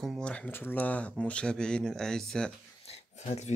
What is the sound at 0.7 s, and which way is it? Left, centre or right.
Speech, left.